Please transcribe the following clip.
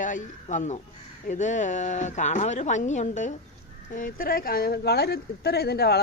ആയി വന്നു. ഇത് കാണാൻ ഒരു ഭംഗിയുണ്ട്. ഇത്ര ഇതിന്റെ.